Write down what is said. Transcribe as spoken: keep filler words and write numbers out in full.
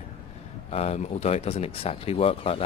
Um, although it doesn't exactly work like that.